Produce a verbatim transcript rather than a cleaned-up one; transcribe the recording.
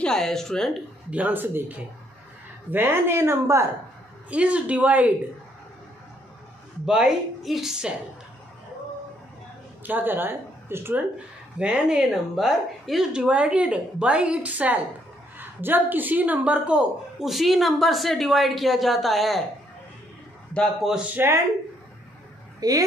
क्या है स्टूडेंट, ध्यान से देखें। When a number is divide by itself, क्या कह रहा है student, when a number is divided by itself, जब किसी नंबर को उसी नंबर से डिवाइड किया जाता है, the quotient is.